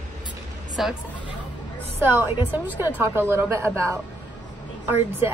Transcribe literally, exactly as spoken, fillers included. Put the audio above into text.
So excited. So I guess I'm just gonna talk a little bit about our day.